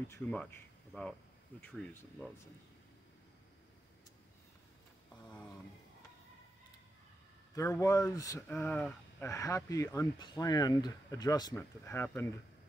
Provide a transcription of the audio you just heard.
Too much about the trees and those things. There was a happy unplanned adjustment that happened.